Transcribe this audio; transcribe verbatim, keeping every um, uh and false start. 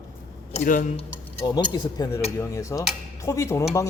이런 어, 몽키 스패너를 이용해서 톱이 도는 방향.